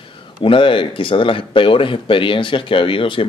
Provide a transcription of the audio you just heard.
Una de quizás de las peores experiencias que ha habido siempre.